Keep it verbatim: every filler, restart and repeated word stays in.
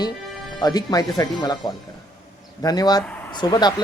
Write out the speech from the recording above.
अधिक माहितीसाठी मला कॉल करा. धन्यवाद. सोबत आपलं.